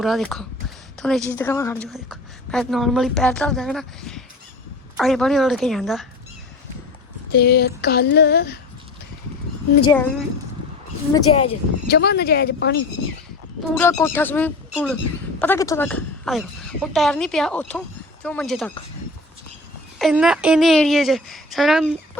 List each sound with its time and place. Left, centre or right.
0.0 s a woman's voice: centre
7.3 s female singing: left
9.8 s a woman's voice: centre
11.1 s a woman's voice: centre
11.9 s female singing: left
13.6 s a woman's voice: centre
20.0 s a woman's voice: centre